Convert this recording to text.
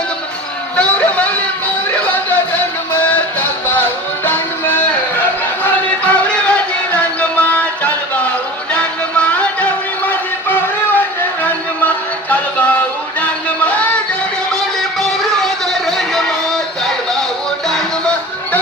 डवरे माऊली पावरे माझा रंग चाल भाऊ डांग. माऊली पावरी माझी रंगमा, चाल भाऊ डांगमा. डवरी माझी पावरी माझी रंगमा, चाल भाऊ डांगमा. डवरे माऊली पावरे माझा रंग चाल भाऊ डांग.